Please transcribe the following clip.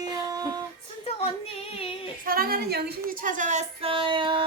순정 언니. 사랑하는 영신이 찾아왔어요.